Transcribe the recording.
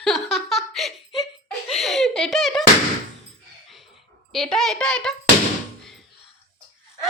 এটা এটা এটা এটা এটা।